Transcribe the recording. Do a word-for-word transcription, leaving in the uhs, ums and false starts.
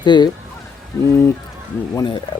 মানে।